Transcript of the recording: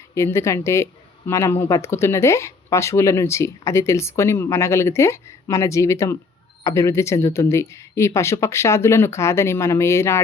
ఎందుకంటే మనము బతుకుతున్నదే పశువుల నుంచి. అది తెలుసుకొని మనగలిగితే మన జీవితం అభివృద్ధి చెందుతుంది. ఈ పశుపక్షాదులను కాదని మనం ఏనాడు.